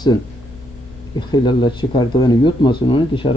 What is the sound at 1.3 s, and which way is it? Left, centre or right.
Speech, centre.